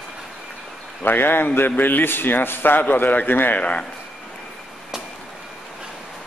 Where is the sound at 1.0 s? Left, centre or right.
Left.